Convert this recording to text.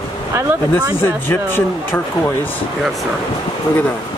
I love the And this is Egyptian turquoise. Yes, sir. Look at that.